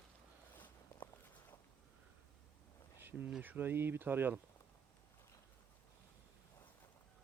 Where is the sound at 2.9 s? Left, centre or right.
Right.